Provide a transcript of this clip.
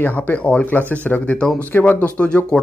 यहाँ पे all classes रख देता हूँ। उसके बाद दोस्तों जो